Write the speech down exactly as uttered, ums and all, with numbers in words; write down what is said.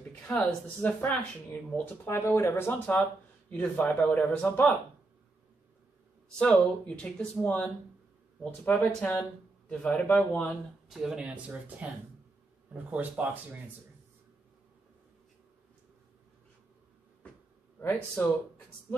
Because this is a fraction. You multiply by whatever's on top, you divide by whatever's on bottom. So you take this one, multiply by ten, divide it by one, to have an answer of ten. And of course, box your answer. Right? So look.